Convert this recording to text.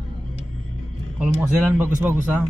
Kalau mau jalan bagus-bagus ah.